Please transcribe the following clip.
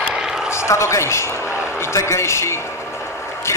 Stado gęsi. I te gęsi.